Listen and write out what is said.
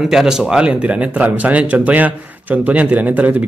Nanti ada soal yang tidak netral. Misalnya contohnya yang tidak netral itu.